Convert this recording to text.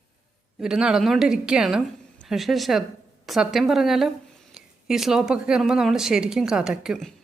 ഇവർ നടന്നുകൊണ്ടിരിക്കുകയാണ്. പക്ഷേ സത്യം പറഞ്ഞാൽ ഈ സ്ലോപ്പൊക്കെ കയറുമ്പോൾ നമ്മൾ ശരിക്കും കതയ്ക്കും.